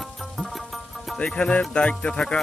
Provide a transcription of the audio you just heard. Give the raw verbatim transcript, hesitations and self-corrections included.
তো এখানে দায়িত্বে থাকা।